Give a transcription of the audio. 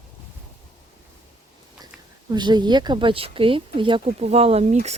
Вже є кабачки. Я купувала мікс.